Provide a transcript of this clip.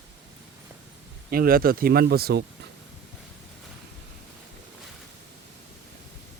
ยังเหลือตัวที่มันบ่สุก